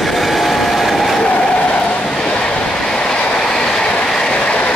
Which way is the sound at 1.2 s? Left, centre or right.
Left.